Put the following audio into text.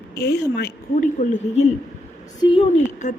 ஏகமாய் கூடிக்கொள்ளுகையில் சீயோனில்.